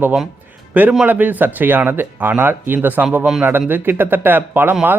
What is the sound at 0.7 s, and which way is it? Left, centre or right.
A man's voice, right.